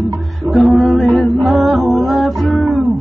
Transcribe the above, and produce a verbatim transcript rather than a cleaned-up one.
Gonna live my whole life through.